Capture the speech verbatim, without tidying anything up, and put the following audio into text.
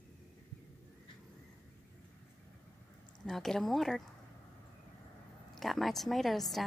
And I'll get them watered. Got my tomatoes done.